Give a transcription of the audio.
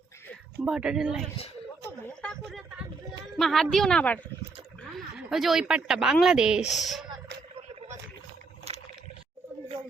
বর্ডারের লাইট। মা, হাত দিও না আবার। ওই যে ওই পারটা বাংলাদেশ।